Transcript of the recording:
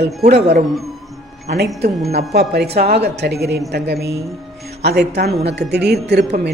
கூட வரும். அனைத்தும் உன் அப்பா பரிசாக தருகிறேன் தங்கமே. அதைத்தான் உனக்கு திடீர் திருப்பம்.